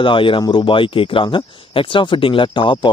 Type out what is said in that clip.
50,000 ரூபாய் கேட்குறாங்க. Extra ஃபிட்டிங்கில் top.